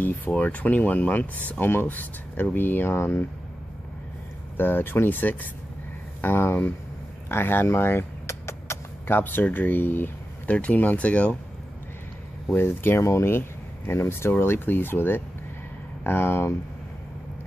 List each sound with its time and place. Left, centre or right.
0.4 s speech: left
4.6 s speech: left
12.5 s speech: left